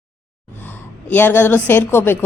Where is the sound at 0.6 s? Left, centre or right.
Left.